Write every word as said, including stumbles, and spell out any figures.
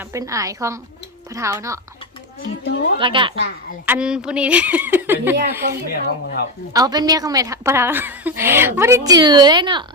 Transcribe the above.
เป็นอายของพะเทาเนาะ แล้วก็ อันผู้นี้ เมียของ เมียของเรา เอาเป็นเมียของแม่พะเทา ไม่ได้จือเลยเนาะ